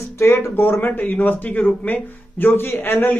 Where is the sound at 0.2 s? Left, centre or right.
Left.